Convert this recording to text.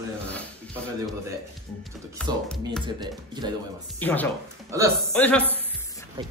一発目ということで、ちょっと基礎を身につけていきたいと思います。いきましょう。ありがとうございます。お願いします。はい。